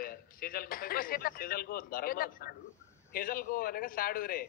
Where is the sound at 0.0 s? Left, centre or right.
Left.